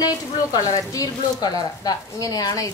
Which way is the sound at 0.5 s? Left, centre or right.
Left.